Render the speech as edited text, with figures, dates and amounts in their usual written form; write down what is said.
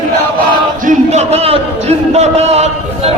জিন্দাবাদ, জিন্দাবাদ।